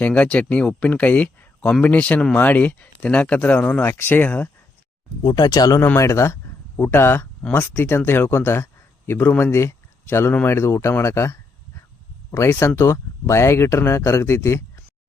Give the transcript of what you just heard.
ಶೇಂಗಾ ಚಟ್ನಿ, ಉಪ್ಪಿನಕಾಯಿ ಕಾಂಬಿನೇಷನ್ ಮಾಡಿ ತಿನ್ನಾಕತ್ರ ಅವನವನು ಅಕ್ಷಯ ಊಟ ಚಾಲೂನ ಮಾಡಿದ. ಊಟ ಮಸ್ತ್ ಐತಿ ಅಂತ ಹೇಳ್ಕೊಂತ ಇಬ್ಬರು ಮಂದಿ ಚಾಲೂನ ಮಾಡಿದ್ವು ಊಟ ಮಾಡಕ್ಕೆ. ರೈಸ್ ಅಂತೂ ಬಾಯಾಗಿಟ್ರನ ಕರಗ್ತೈತಿ.